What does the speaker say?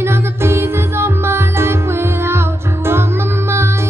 All the pieces of my life without you on my mind.